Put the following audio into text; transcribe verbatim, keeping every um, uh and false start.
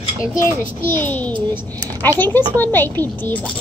And here's the shoes. I think this one might be Diva.